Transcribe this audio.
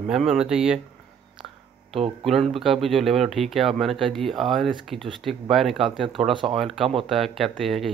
में होना चाहिए। तो कूलेंट का भी जो लेवल ठीक है। और मैंने कहा जी ऑयल इसकी जो स्टिक बाहर निकालते हैं थोड़ा सा ऑयल कम होता है, कहते हैं कि।